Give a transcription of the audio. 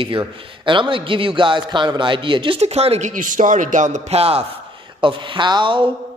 And I'm going to give you guys kind of an idea just to kind of get you started down the path of how